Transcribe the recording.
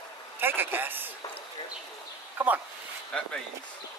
Take a guess. Come on. That means.